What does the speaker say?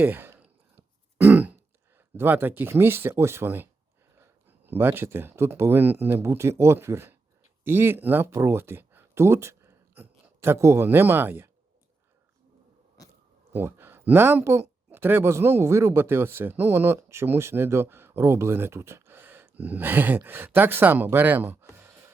Два таких місця, ось вони. Бачите, тут повинен бути отвір. І навпроти. Тут такого немає. О. Нам треба знову вирубати оце. Ну, воно чомусь недороблене тут. Так само беремо.